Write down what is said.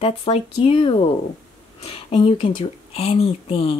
That's like you. And you can do anything.